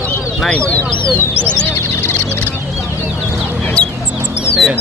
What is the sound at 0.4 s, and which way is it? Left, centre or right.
Speech, centre.